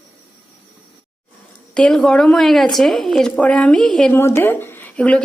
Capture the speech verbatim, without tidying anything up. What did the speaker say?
তেল গরম হয়ে গেছে, এরপরে আমি এর মধ্যে এগুলোকে।